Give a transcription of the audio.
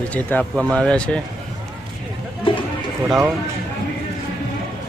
વિજેતા આપવામાં આવ્યા છે ઘોડાઓ.